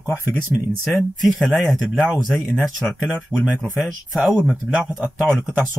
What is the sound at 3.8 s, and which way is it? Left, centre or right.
Speech, centre.